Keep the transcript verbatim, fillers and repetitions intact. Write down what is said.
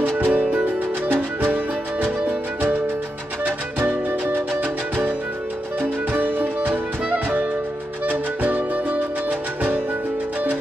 (no speech)